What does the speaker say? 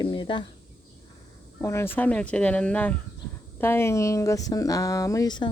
입니다. 오늘 3일째 되는 날 다행인 것은 아무 이상.